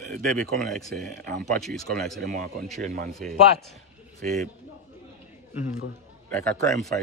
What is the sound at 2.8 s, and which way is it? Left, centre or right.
Speech, right.